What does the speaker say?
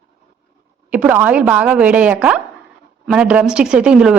ఇప్పుడు ఆయిల్ బాగా వేడయ్యాక మన డ్రమ్ స్టిక్స్ అయితే ఇందులో.